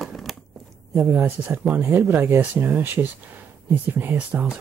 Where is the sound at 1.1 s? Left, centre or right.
Right.